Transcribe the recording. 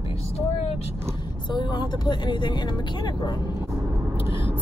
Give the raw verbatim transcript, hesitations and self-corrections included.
Storage, so we won't have to put anything in the mechanic room.